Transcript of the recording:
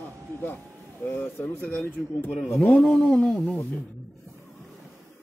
Tu da. Să nu se dea niciun concurent la Nu, nu, nu, nu, nu. Okay.